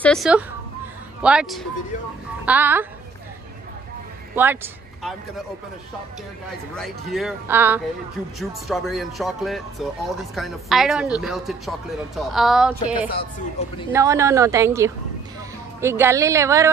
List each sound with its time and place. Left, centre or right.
0.0 s a woman's voice: centre
4.4 s a woman's voice: centre
6.8 s speech: centre
13.6 s a woman's voice: left
13.9 s a woman's voice: centre